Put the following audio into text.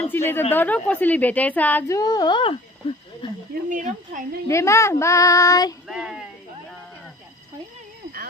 मान्छेले त डह्रो कसैले भेटेछ आज हो। यो मेरो पनि छैन। बेमा बाई।